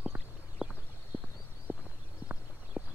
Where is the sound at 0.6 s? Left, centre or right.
Centre.